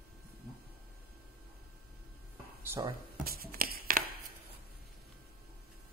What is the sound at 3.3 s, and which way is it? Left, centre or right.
Writing, right.